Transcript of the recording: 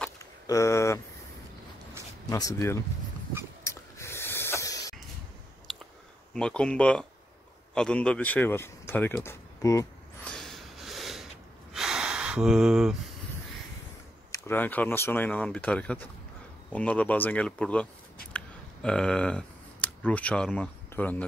Nasıl diyelim? Macumba adında bir şey var. Tarikat. Bu reenkarnasyona inanan bir tarikat. Onlar da bazen gelip burada ruh çağırma törenleri.